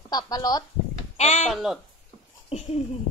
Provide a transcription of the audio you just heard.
สับปะรด สับปะรด。